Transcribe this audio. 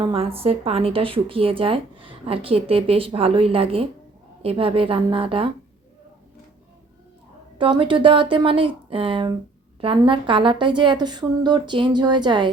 মাছের পানিটা শুকিয়ে যায় আর খেতে বেশ ভালোই লাগে এভাবে রান্নাটা। টমেটো দেওয়াতে মানে রান্নার কালারটাই যে এত সুন্দর চেঞ্জ হয়ে যায়।